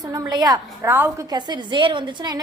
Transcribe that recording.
சொன்னோம் இல்லையா? ராவுக்கு கசர் ஜேர் வந்துச்சுன்னா என்ன?